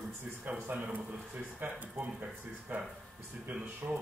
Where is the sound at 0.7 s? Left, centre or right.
Right.